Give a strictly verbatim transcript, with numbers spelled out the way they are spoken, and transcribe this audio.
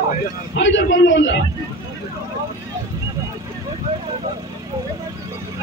Haydi polvonlar.